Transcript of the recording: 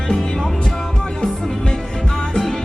멈춰버렸음에 아직.